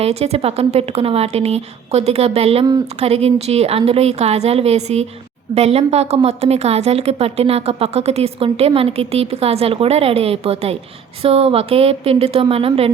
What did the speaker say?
చేసి పక్కన పెట్టుకున్న వాటిని కొద్దిగా బెల్లం కరిగించి అందులో ఈ కాజాలు వేసి బెల్లం పాకం మొత్తం ఈ కాజాలకి పట్టినాక పక్కకు తీసుకుంటే మనకి తీపి కాజాలు కూడా రెడీ అయిపోతాయి. సో ఒకే పిండితో మనం రెండు